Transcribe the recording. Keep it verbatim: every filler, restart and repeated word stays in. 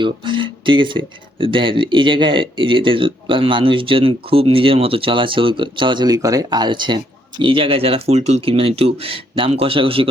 ঠিক আছে। দেখেন এই জায়গায় এই যে মানুষজন খুব নিজের মতো চলাচল চলাচলই করে। আর হচ্ছে এই জায়গায় যারা ফুল টুল কিনবেন একটু দাম কষাকষি।